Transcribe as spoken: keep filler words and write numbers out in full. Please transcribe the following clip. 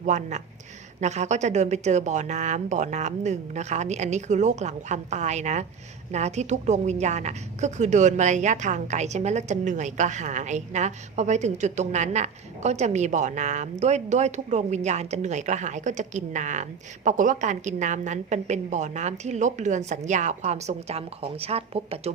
วันน่ะ นะคะ ก็จะเดินไปเจอบ่อน้ำบ่อน้ำหนึ่งนะคะนี่อันนี้คือโลกหลังความตายนะนะที่ทุกดวงวิญญาณอ่ะก็คือเดินมาระยะทางไกลใช่ไหมแล้วจะเหนื่อยกระหายนะพอไปถึงจุดตรงนั้นน่ะก็จะมีบ่อน้ำด้วยด้วยทุกดวงวิญญาณจะเหนื่อยกระหายก็จะกินน้ำปรากฏว่าการกินน้ำนั้นเป็นเป็นบ่อน้ำที่ลบเลือนสัญญาความทรงจำของชาติภพปัจจุ